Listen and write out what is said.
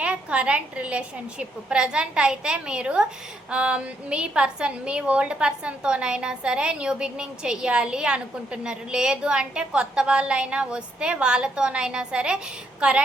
Current relationship present అయితే మీరు మీ person, మీ old పర్సన్తోనైనా సరే న్యూ బిగినింగ్ చెయ్యాలి అనుకుంటున్నారు. లేదు అంటే కొత్త వాళ్ళైనా వస్తే వాళ్ళతోనైనా సరే కరెంట్.